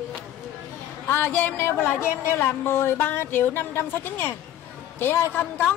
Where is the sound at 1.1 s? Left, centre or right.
Left.